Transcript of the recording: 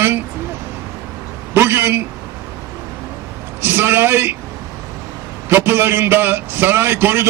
Bugün saray kapılarında, saray koridorlarında.